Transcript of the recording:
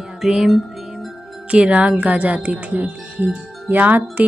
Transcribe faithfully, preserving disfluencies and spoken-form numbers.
प्रेम के राग गा जाती थी। याद।